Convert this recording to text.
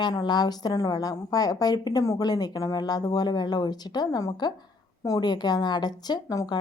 ആവശ്യത്തിനുള്ള വെള്ളം, പരിപ്പിന്റെ മുകളിൽ നിൽക്കണം വെള്ളം, അതുപോലെ വെള്ളം ഒഴിച്ചിട്ട് നമുക്ക് മൂടിയൊക്കെ ഒന്ന് അടച്ച് നമുക്ക്.